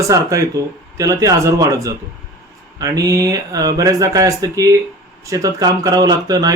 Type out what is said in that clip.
सारखा येतो त्याला ते आजार वाढत जातो. आणि बऱ्याचदा काय असतं की शेतात काम करावं लागतं, नाही.